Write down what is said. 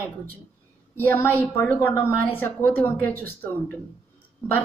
కూర్చుని. ఈ అమ్మాయి ఈ పళ్ళు కొనడం మానేసి ఆ కోతి వంకే చూస్తూ ఉంటుంది. భర్త.